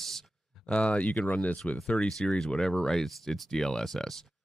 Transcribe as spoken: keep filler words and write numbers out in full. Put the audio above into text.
Uh, you can run this with a thirty series, whatever, right? It's, it's D L S S.